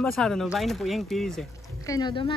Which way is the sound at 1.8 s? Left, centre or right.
Centre.